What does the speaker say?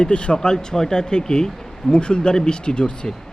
সকাল 6টা থেকেই মুষলধারে বৃষ্টি ঝরছে।